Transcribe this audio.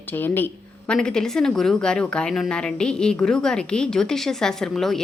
చేయండి. మనకు తెలిసిన గురువు గారు ఒక ఆయన ఉన్నారండి. ఈ గురువు గారికి జ్యోతిష్య శాస్త్రంలో